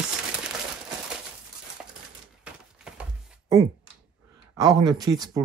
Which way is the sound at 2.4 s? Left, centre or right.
Centre.